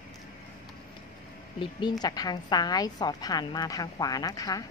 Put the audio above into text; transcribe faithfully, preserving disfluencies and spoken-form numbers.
ริบบิ้นจากทางซ้ายสอดผ่านมาทางขวานะคะ